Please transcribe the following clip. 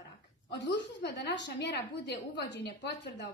Odlučili smo da naša mjera bude uvođenje potvrda o